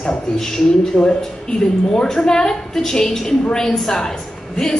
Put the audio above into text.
Healthy sheen to it. Even more dramatic, the change in brain size. This